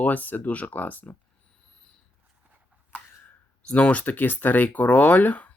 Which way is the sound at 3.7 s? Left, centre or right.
Centre.